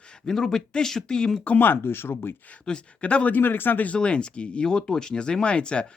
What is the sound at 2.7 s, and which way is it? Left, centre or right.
Speech, left.